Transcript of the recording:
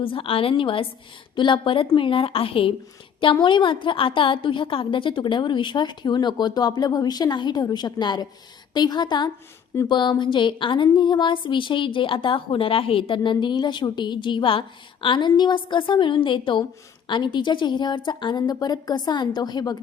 तुझा आनंद निवास तुला परत मिळणार आहे. त्यामुळे मात्र आता तू ह्या कागदाच्या तुकड्यावर विश्वास ठेवू नको, तो आपलं भविष्य नाही ठरू शकणार. तेव्हा आता म्हणजे आनंद निवास विषयी जे आता होणार आहे, तर नंदिनीला शेवटी जीवा आनंद निवास कसा मिळवून देतो आणि तिच्या चेहऱ्यावरचा आनंद परत कसा आणतो हे बघ.